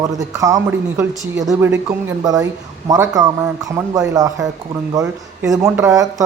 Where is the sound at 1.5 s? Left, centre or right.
Centre.